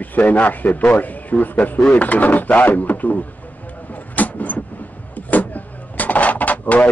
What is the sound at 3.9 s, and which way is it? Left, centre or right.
Vehicle, left.